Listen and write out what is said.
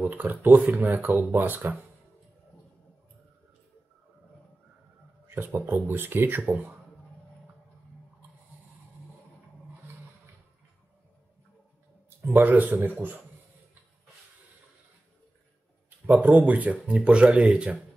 Вот картофельная колбаска. Сейчас попробую с кетчупом. Божественный вкус. Попробуйте, не пожалеете.